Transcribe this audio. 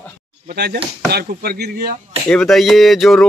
बताया जाए, कार के ऊपर गिर गया। ये बताइए जो।